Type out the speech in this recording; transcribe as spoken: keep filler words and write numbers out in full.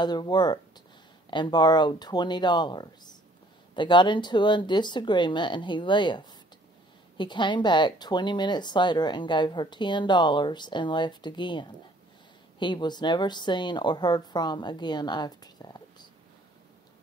Mother worked, and borrowed twenty dollars. They got into a disagreement and he left. He came back twenty minutes later and gave her ten dollars and left again. He was never seen or heard from again after that.